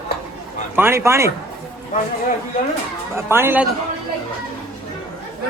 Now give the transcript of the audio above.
પાણી પાણી પાણી લાગે.